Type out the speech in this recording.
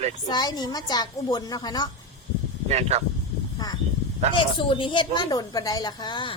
เลขสูตร สายนี่มาจากอุบลเนาะค่ะเนาะ แม่นครับ ค่ะ เลขสูตรนี่เฮ็ดมาโดนปานใดล่ะคะ